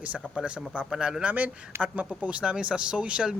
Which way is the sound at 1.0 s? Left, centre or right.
Centre.